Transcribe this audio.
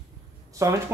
Somente.